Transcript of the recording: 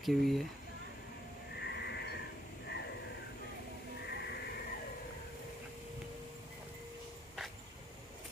की हुई है।